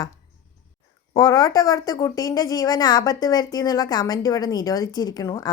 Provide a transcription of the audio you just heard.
പൊറോട്ട കൊടുത്ത് കുട്ടീന്റെ ജീവൻ ആപത്ത് വരുത്തി എന്നുള്ള കമൻറ്റ് ഇവിടെ നിരോധിച്ചിരിക്കണു.